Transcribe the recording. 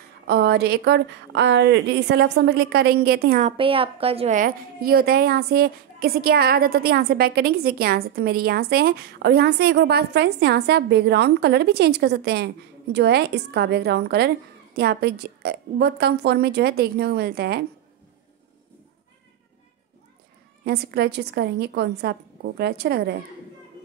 और एक और इस वाले ऑप्शन पर क्लिक करेंगे तो यहाँ पे आपका जो है ये होता है, यहाँ से किसी की आदत होती है यहाँ से बैक करेंगे, किसी के यहाँ से, तो मेरी यहाँ से है। और यहाँ से एक और बात फ्रेंड्स, यहाँ से आप बैकग्राउंड कलर भी चेंज कर सकते हैं, जो है इसका बैकग्राउंड कलर तो यहाँ पे बहुत कम फ़ोन में जो है देखने को मिलता है। यहाँ से कलर चूज़ करेंगे कौन सा आपको कलर अच्छा लग रहा है।